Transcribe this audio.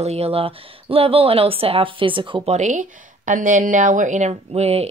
Cellular level and also our physical body. And then now we're